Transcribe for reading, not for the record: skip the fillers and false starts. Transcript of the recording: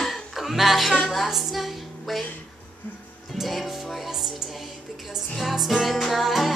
I met her last night. Wait, the day before yesterday, because it's past midnight.